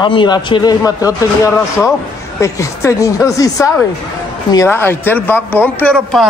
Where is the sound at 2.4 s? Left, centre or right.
Centre.